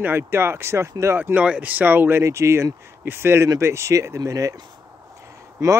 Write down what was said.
Dark night of the soul energy and you're feeling a bit shit at the minute. My